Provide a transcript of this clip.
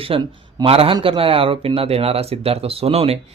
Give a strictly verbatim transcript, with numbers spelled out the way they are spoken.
मारहाण करणाऱ्या आरोपींना देणारा सिद्धार्थ सोनवणे.